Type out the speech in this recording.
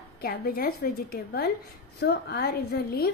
Cabbage as vegetable. So R is a leaf.